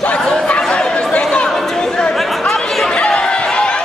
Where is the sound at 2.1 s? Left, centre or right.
Centre.